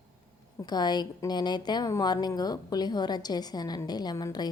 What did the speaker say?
ఇంకా నేనైతే మార్నింగ్ పులిహోర చేశానండి, లెమన్ రైస్.